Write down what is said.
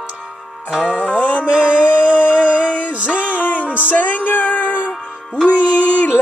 Amazing Sanger, we